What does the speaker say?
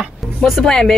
What's the plan, babe?